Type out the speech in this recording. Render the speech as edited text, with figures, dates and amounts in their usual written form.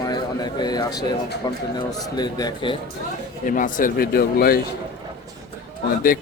অনেকেই আসে এবং কন্টিনিউয়াসলি দেখে এই মাছের ভিডিওগুলাই, মানে।